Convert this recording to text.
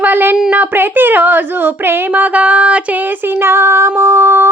సేవలెన్నో ప్రతిరోజు ప్రేమగా చేసినాము.